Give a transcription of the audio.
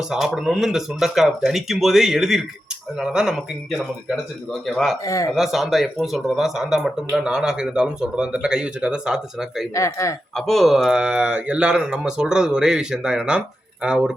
சாப்பிடணும்னு இந்த சுண்டக்காய் தணிக்கும் போதே எழுதியிருக்கு. அதனாலதான் நமக்கு இங்க நமக்கு கிடைச்சிருக்குது. ஓகேவா? அதான் சாந்தா எப்பவும் சொல்றதான். சாந்தா மட்டும் இல்ல, நானாக இருந்தாலும் சொல்றதா. இந்த இடத்துல கை வச்சுக்காத, சாத்துச்சுன்னா கை. அப்போ எல்லாரும் நம்ம சொல்றது ஒரே விஷயம் தான். என்னன்னா, ஒரு